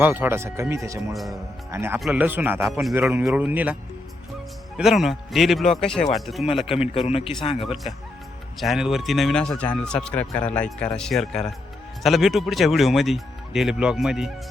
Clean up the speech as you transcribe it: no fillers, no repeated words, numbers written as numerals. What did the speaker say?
भाव थोडासा कमी त्याच्यामुळं. आणि आपला लसूण आता आपण विरळून विरळून नेला. मित्रांनो, डेली ब्लॉग कसे वाटतं तुम्हाला कमेंट करून नक्की सांगा बरं का. चॅनलवरती नवीन असेल, चॅनल सबस्क्राईब करा, लाईक करा, शेअर करा. चला, भेटू पुढच्या व्हिडिओमध्ये, डेली ब्लॉगमध्ये.